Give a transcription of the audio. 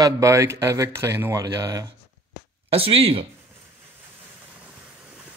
Fat bike avec traîneau arrière. À suivre!